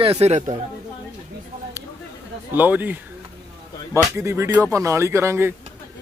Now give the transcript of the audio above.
ऐसे रहता है। ਲਓ ਜੀ, ਬਾਕੀ ਦੀ ਵੀਡੀਓ ਆਪਾਂ ਨਾਲ ਹੀ ਕਰਾਂਗੇ।